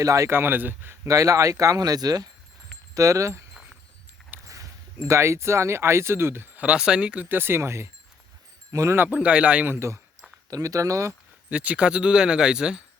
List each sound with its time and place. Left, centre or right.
0.0 s speech: right
0.3 s speech: right
1.0 s speech: right
2.9 s speech: right
4.4 s speech: right
6.6 s speech: centre
7.3 s speech: right
9.0 s speech: centre
9.6 s speech: right
10.5 s speech: right
11.4 s speech: right